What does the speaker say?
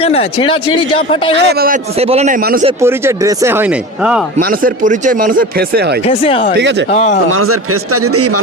না, ছিঁড়া ছিঁড়ি যা ফাটাই। আরে বাবা, সে বলে নাই মানুষের পরিচয় ড্রেসে হয় নাই, মানুষের পরিচয় মানুষের ফেসে হয়। ফেসে হয়। ঠিক আছে, তো মানুষের ফেসটা যদি।